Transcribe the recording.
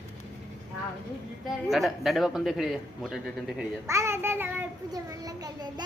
દાદા દાદા બાપાને દેખાડી દે, મોટા દાદાને દેખાડી દે. મારા દાદા મારી પૂજા મને લગાડી.